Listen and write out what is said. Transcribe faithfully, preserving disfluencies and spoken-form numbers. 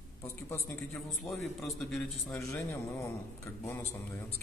По скипасу никаких условий, просто берите снаряжение, мы вам как бонусом даем.